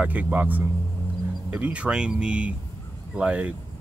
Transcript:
Kickboxing. If you train me like